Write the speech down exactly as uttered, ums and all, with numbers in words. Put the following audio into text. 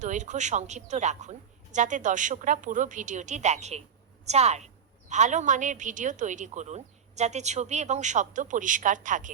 দৈর্ঘ্য সংক্ষিপ্ত রাখুন, যাতে দর্শকরা পুরো ভিডিওটি দেখে। চার, ভালো মানের ভিডিও তৈরি করুন, যাতে ছবি এবং শব্দ পরিষ্কার থাকে।